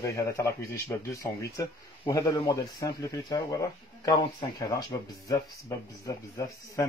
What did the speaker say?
هذا تاع la cuisine شباب 208. وهذا le modèle simple، le prix تاعو راه 45. هذا شباب بزاف شباب بزاف بزاف.